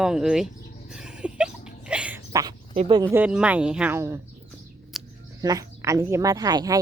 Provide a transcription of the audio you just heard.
องเอ๋ย ไปเบิ่งเฮือนใหม่เฮา นะ อันนี้สิมาถ่ายให้